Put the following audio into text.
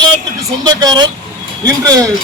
சொந்தக்காரர் இன்று.